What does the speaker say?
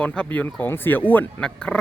ภาพยนตร์ของเสี่ยอ้วนนะค